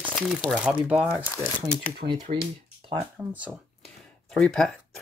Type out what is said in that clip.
For a hobby box, that 22-23 platinum. So three